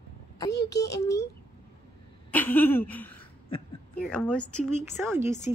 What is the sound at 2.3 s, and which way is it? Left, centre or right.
Speech, centre.